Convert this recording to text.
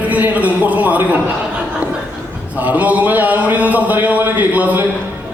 നിങ്ങൾ കുറച്ച് മാറിക്കോ. സാറ് നോക്കുമ്പോൾ ഞാൻ കൂടി ഒന്നും സംസാരിക്കണ പോലെ ക്ലാസ്സിൽ.